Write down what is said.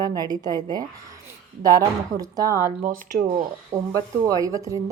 ನಡೀತಾ ಇದೆ. ದಾರ ಮುಹೂರ್ತ ಆಲ್ಮೋಸ್ಟು 9:50ರಿಂದ.